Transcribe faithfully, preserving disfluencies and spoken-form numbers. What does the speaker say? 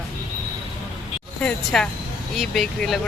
చా ఈ బేకరీలో.